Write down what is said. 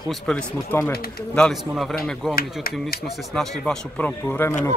Uspeli smo u tome, dali smo na vreme gol, međutim nismo se snašli baš u prvom poluvremenu.